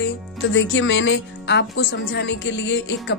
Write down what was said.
तो देखिए, मैंने आपको समझाने के लिए एक